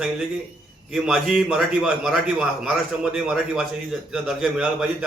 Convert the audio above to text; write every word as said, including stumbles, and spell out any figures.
सांगितले की की माझी मराठी भा मराठी महाराष्ट्रामध्ये मराठी भाषेची तिला दर्जा मिळाला पाहिजे.